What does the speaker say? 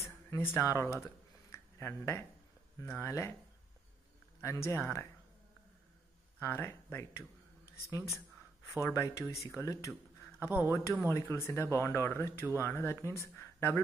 ഇനി സ്റ്റാർ ഉള്ളത് 2, 4, 5, 6, 6 by 2 means 4 by 2 is equal to 2. അപ്പോൾ O2 മോളിക്യൂൾസിന്റെ bond order 2 ആണ്. That means double.